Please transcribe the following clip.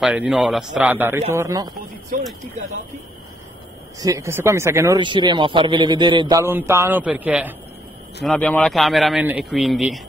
Fare di nuovo la strada al ritorno. Posizione. Sì, queste qua mi sa che non riusciremo a farvele vedere da lontano perché non abbiamo la cameraman e quindi.